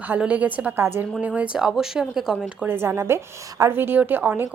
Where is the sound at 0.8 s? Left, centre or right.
Right.